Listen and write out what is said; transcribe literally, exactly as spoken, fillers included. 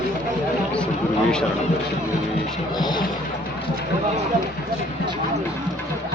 சத்குருவே சரணம், சத்குருவே சரணம்.